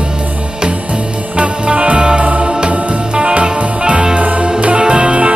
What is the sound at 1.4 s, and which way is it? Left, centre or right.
Music, right.